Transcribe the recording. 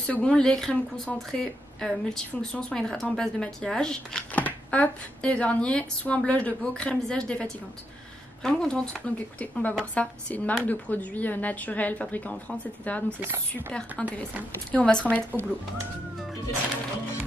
Second, lait crème concentrée multifonction, soin hydratant, base de maquillage. Hop, et le dernier, soin blush de peau, crème visage défatigante. Vraiment contente. Donc écoutez, on va voir ça. C'est une marque de produits naturels fabriqués en France, etc. Donc c'est super intéressant. Et on va se remettre au boulot.